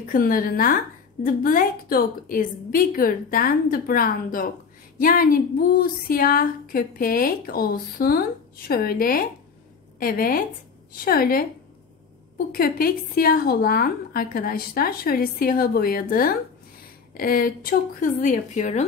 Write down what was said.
Yakınlarına. The black dog is bigger than the brown dog. Yani bu siyah köpek olsun. Şöyle, evet, şöyle bu köpek siyah olan arkadaşlar. Şöyle siyaha boyadım. Çok hızlı yapıyorum.